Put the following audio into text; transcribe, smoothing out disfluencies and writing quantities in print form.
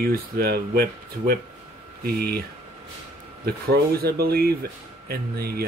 Used the whip to whip the crows, I believe, in the